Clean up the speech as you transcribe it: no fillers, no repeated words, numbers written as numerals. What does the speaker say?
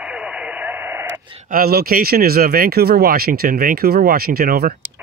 Location is Vancouver, Washington. Vancouver, Washington, over.